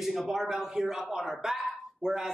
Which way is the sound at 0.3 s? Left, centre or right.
Centre.